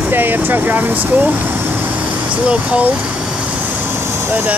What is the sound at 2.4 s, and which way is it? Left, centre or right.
Speech, right.